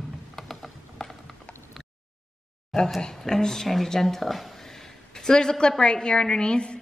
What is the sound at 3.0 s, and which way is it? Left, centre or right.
A woman's voice, centre.